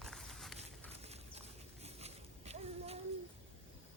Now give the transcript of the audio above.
And then.